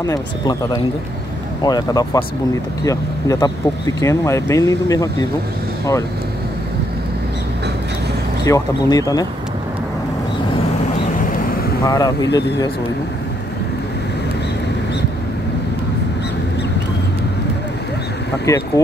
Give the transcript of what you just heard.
Né? Vai ser plantada ainda. Olha, cada alface bonita aqui, ó. Já tá um pouco pequeno, mas é bem lindo mesmo aqui, viu? Olha. Que horta bonita, né? Maravilha de Jesus, viu? Aqui é couve.